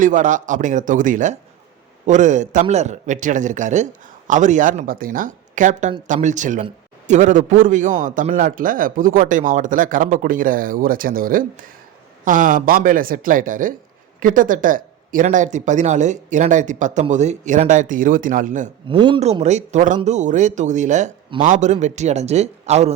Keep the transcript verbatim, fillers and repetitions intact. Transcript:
கோலிவாடா அப்படிங்கிற தொகுதியில் ஒரு தமிழர் வெற்றி அடைஞ்சிருக்காரு. அவர் யாருன்னு பார்த்தீங்கன்னா கேப்டன் தமிழ்ச்செல்வன். இவரது பூர்வீகம் தமிழ்நாட்டில் புதுக்கோட்டை மாவட்டத்தில் கரம்பக்குடிங்கிற ஊரை சேர்ந்தவர். பாம்பேயில் செட்டில் ஆகிட்டார். கிட்டத்தட்ட இரண்டாயிரத்தி பதினாலு, இரண்டாயிரத்தி பத்தொம்போது, இரண்டாயிரத்தி இருபத்தி நாலுன்னு மூன்று முறை தொடர்ந்து ஒரே தொகுதியில் மாபெரும் வெற்றி அடைஞ்சு அவர்.